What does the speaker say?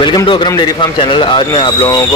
Welcome to Akram dairy farm channel. आज मैं आप लोगों को